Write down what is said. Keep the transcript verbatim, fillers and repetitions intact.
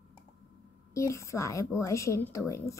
Inflyable. I changed the wings.